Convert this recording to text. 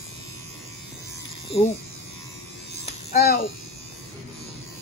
Ooh. Ow.